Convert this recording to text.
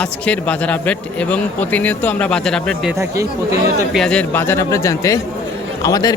আজকের বাজার আপডেট এবং প্রতিনিয়ত আমরা বাজার আপডেট দিয়ে থাকি। প্রতিনিয়ত পেঁয়াজের বাজার আপডেট জানতে আমাদের।